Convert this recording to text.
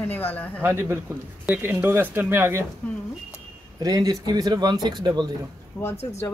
रहने वाला है। हाँ जी बिल्कुल। एक इंडो वेस्टर्न में आ गया, रेंज इसकी भी सिर्फ 1600। 1600।